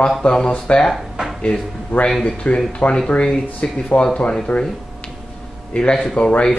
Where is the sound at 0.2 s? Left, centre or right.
Centre.